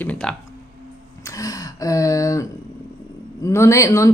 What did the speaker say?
Non